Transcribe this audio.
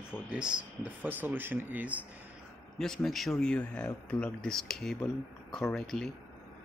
For this. The first solution is just make sure you have plugged this cable correctly.